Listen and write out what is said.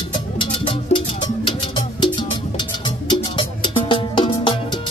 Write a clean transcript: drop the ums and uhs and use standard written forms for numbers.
(no speech)